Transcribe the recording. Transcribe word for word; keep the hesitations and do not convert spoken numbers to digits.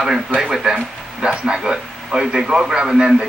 It and play with them, that's not good. Or if they go grab and then they